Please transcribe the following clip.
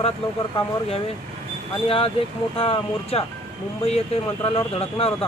लवकर कामावर घ्यावे. आणि आज एक मोठा मोर्चा मुंबई येथे मंत्रालयावर धडकणार होता.